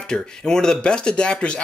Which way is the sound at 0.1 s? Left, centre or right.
Centre.